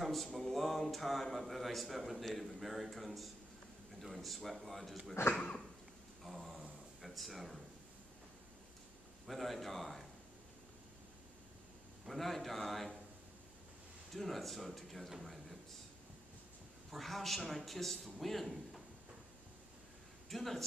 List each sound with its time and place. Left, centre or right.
0.0 s speech: centre
5.3 s a sound: left
6.2 s a sound: centre
7.0 s speech: centre
9.3 s speech: centre
12.1 s speech: centre
14.1 s speech: centre
16.9 s speech: centre
20.2 s speech: centre